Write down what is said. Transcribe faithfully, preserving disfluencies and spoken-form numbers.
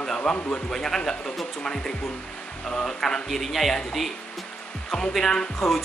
Gawang dua-duanya kan nggak ketutup, cuman yang tribun eh, kanan kirinya ya. Jadi kemungkinan.